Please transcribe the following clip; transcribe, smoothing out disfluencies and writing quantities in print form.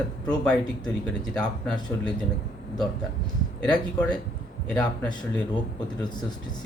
Probiotic তৈরি করে, যেটা আপনার শরীরের জন্য দরকার। এরা কি করে? এরা আপনার শরীরে রোগ প্রতিরোধ সৃষ্টি।